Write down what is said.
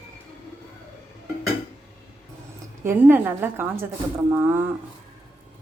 எண்ணெய் நல்லா காஞ்சதுக்கப்புறமா.